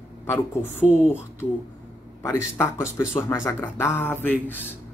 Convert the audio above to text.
Para o conforto, para estar com as pessoas mais agradáveis.